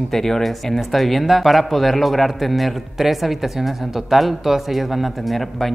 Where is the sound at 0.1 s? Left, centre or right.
Centre.